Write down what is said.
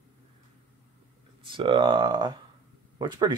It's looks pretty